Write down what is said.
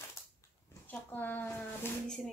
Tsaka, bumili si